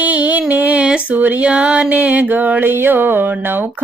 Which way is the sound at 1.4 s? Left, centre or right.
Right.